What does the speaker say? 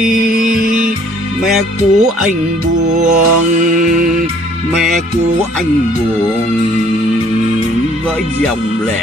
Mẹ của anh buồn, mẹ của anh buồn với dòng lệ.